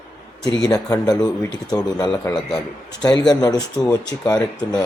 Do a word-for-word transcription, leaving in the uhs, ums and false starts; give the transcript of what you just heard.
తిరిగిన కండలు, వీటికి తోడు నల్ల కళ్ళద్దాలు. స్టైల్గా నడుస్తూ వచ్చి కారెక్కుతున్న.